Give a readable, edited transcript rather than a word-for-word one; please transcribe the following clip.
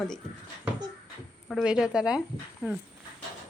മതി. ഇവിടെ വരുമോ തരാൻ?